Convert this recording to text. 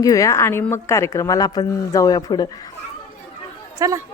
घेऊया आणि मग कार्यक्रमाला आपण जाऊया पुढं. चला.